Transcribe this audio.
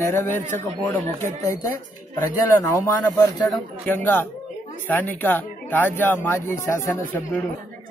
నెరవేర్చకపోవడం ఒక ఎత్తు అయితే ప్రజలను అవమానపరచడం, ముఖ్యంగా స్థానిక తాజా మాజీ శాసనసభ్యుడు.